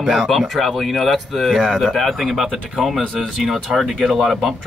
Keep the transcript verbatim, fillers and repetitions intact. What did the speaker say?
More bump travel, you know, that's the, yeah, the that, bad thing about the Tacomas is, you know, it's hard to get a lot of bump travel.